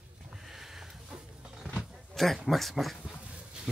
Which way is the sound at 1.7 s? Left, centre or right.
Centre.